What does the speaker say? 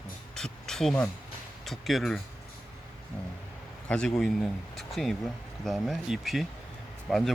두툼한 두께를 가지고 있는 특징이고요. 그 다음에 잎이 만져.